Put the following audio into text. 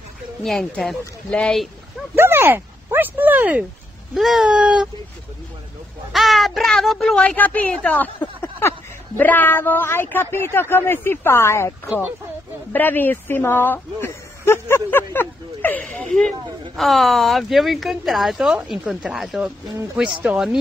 Niente, lei. Dov'è? Where's Blue? Blue! Ah, bravo Blue, hai capito! Bravo, hai capito come si fa, ecco. Bravissimo. Oh, abbiamo incontrato questo amico.